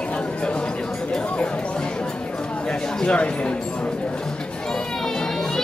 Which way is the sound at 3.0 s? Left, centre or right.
Left.